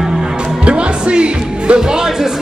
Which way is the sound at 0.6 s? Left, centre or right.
Right.